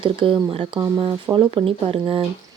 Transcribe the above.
மறக்காமல் ஃபாலோ பண்ணி பாருங்கள்.